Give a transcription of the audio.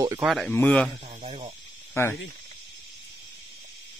Vội quá lại mưa. Này.